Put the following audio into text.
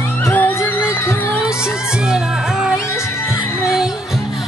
Holding me closer till our eyes meet.